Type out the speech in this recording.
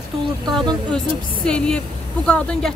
Olub, qadın özünü pis eləyib. Bu qadın.